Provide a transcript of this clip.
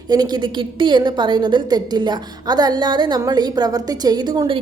എനിക്കിത് കിട്ടി എന്ന് പറയുന്നതിൽ തെറ്റില്ല. അതല്ലാതെ നമ്മൾ ഈ പ്രവൃത്തി ചെയ്തുകൊണ്ടിരിക്കുന്ന.